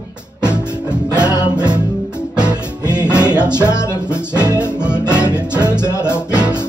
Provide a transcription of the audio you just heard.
And now me, hey, I try to pretend, but then it turns out I'll be.